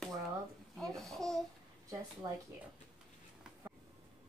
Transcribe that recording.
World beautiful, just like you.